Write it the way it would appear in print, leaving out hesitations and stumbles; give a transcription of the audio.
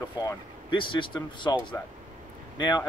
To find. This system solves that. Now,